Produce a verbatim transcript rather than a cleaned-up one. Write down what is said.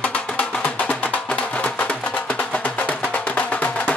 (no speech)